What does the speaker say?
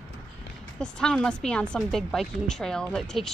This town must be on some big biking trail that takes